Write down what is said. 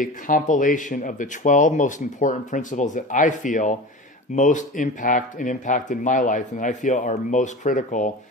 A compilation of the 12 most important principles that I feel most impact and impacted my life and that I feel are most critical.